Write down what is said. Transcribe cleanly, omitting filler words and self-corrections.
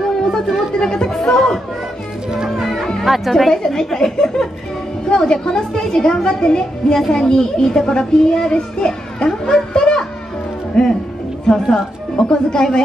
お札持ってなかった。くそ。あ、ちょうだい。ちょうだいじゃないかい。くまモン、じゃあこのステージ頑張ってね、皆さんにいいところ PR して頑張ったら、うん、そうそう、お小遣いは。